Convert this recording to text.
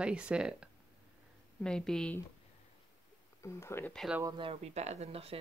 Place it. Maybe putting a pillow on there will be better than nothing.